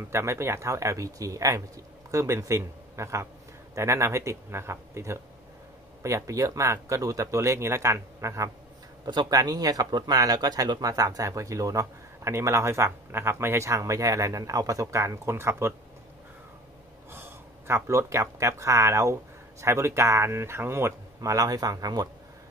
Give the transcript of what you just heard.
จะไม่ประหยัดเท่า LPG เอ้ยเครื่องเบนซินนะครับ แต่แนะนำให้ติดนะครับ ติดเถอะ ประหยัดไปเยอะมากก็ดูจากตัวเลขนี้แล้วกันนะครับ ประสบการณ์นี้เฮียขับรถมาแล้วก็ใช้รถมา300,000กว่ากิโลเนาะอันนี้มาเล่าให้ฟังนะครับ ไม่ใช่ช่างไม่ใช่อะไรนั้น เอาประสบการณ์คนขับรถ ขับรถ Grab Car แล้วใช้บริการทั้งหมดมาเล่าให้ฟังทั้งหมด